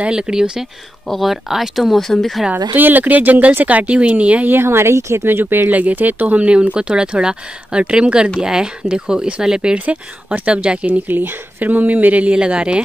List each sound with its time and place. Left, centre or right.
0.0 s speech: right
1.0 s speech: centre
1.3 s speech: centre
2.0 s speech: centre
2.5 s speech: right
4.5 s speech: right
5.7 s speech: right; by 9.6 s centre
9.8 s speech: right
10.5 s speech: right
10.9 s speech: right
12.4 s speech: right